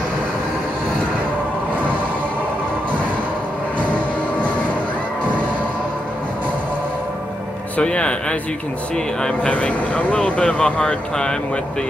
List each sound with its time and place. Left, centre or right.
7.7 s speech: left
9.5 s speech: left